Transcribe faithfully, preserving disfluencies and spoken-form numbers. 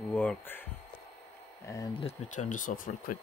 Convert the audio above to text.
Work. And let me turn this off real quick.